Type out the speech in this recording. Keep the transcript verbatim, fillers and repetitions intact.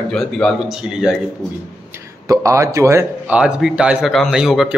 जो है दीवार को छीली जाएगी पूरी। तो आज जो है आज भी टाइल्स का काम नहीं होगा।